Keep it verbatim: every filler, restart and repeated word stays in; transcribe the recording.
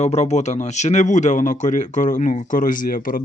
Обработано, чи не буде воно корі, кор, ну, корозія.